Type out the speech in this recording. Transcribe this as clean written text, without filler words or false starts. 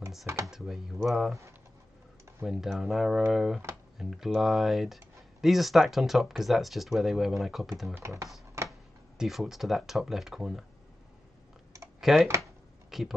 1 second to where you are. When down arrow and glide. These are stacked on top because that's just where they were when I copied them across. Defaults to that top left corner. Okay, keep